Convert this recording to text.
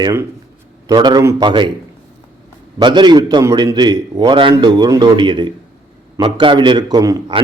தொடரும் பகை. பத்ர் யுத்தம் முடிந்து ஓராண்டு உருண்டோடியது. மக்காவில் இருக்கும்.